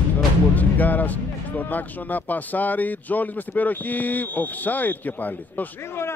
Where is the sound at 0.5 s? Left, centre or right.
Left.